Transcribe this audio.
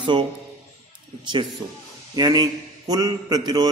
500, 600, यानी कुल प्रतिरोध।